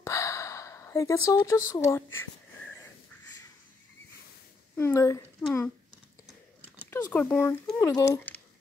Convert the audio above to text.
I guess I'll just watch. No. This is quite boring. I'm gonna go.